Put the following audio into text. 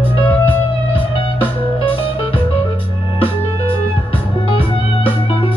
(no speech)